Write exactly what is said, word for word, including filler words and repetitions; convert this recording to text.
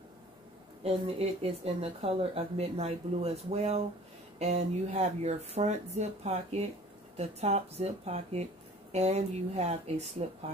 And it is in the color of midnight blue as well. And you have your front zip pocket, the top zip pocket, and you have a slip pocket.